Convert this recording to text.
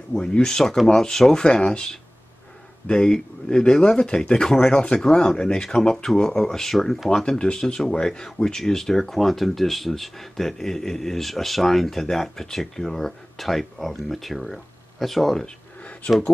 When you suck them out so fast, they levitate. They go right off the ground, and they come up to a certain quantum distance away, which is their quantum distance that is assigned to that particular type of material. That's all it is. So go.